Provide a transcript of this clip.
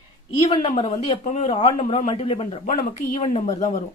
Even நம்பரை வந்து எப்பவுமே ஒரு ஆட் நம்பரோட மல்டிப்ளை பண்றப்போ நமக்கு ஈவன் நம்பர் தான் வரும்.